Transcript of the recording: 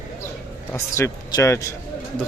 Tasrif 4।